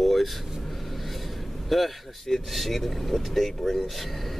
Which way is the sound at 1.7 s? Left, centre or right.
Centre.